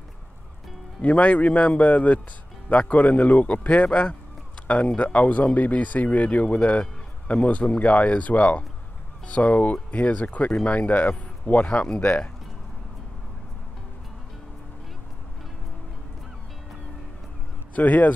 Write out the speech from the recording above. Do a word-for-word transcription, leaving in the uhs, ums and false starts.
You might remember that that got in the local paper, and I was on B B C Radio with a, a Muslim guy as well. So here's a quick reminder of what happened there. So here's